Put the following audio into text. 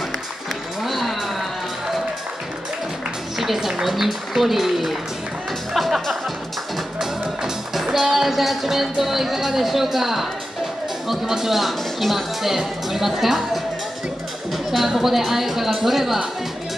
わあ、しげさんもにっこり。さあ、ジャッジメントはいかがでしょうか。お気持ちは決まっておりますか。さあ、ここであやかが取れば。